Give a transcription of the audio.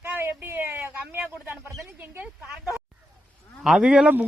அக்கா எப்படி கம்மியா கொடுத்து அனுப்புறதுன்னு எங்கேயாவது கரெக்டா. அதுக்கெல்லாம்.